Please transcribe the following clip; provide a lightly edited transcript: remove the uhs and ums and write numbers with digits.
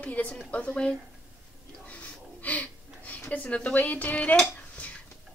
There's another way. There's another way of doing it.